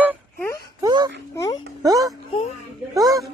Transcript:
Huh? Huh? Huh?